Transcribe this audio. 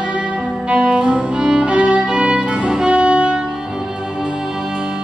(no speech)